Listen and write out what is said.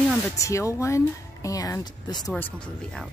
On the teal one, and the store is completely out.